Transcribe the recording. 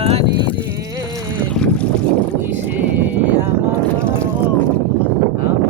জানি রে, তুই সে আমার।